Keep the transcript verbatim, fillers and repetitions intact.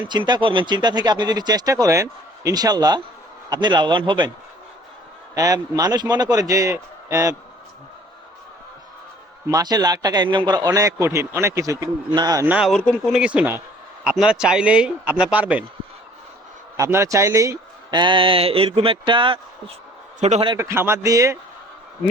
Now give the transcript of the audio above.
চিন্তা করবেন, চিন্তা থেকে আপনি যদি চেষ্টা করেন ইনশাল্লাহ আপনি লাভবান হবেন। মানুষ মনে করে যে মাসে লাখ টাকা ইনকাম করা অনেক কঠিন, অনেক কিছু, কিন্তু না না ওরকম কোনো কিছু না। আপনারা চাইলেই আপনারা পারবেন। আপনারা চাইলেই এরকম একটা ছোটোখাটো একটা খামার দিয়ে।